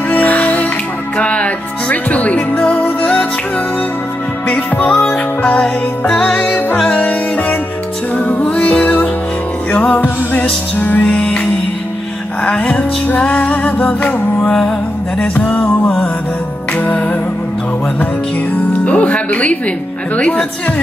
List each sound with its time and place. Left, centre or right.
0.1 s music: left
4.8 s music: centre
6.4 s music: left
10.8 s music: left
11.1 s music: left
12.4 s music: left
18.5 s music: left
20.2 s speech: left